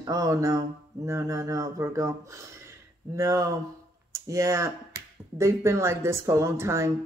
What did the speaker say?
Oh, no, no, no, no, Virgo. No. Yeah, they've been like this for a long time.